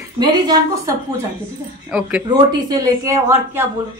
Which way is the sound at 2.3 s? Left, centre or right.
Centre.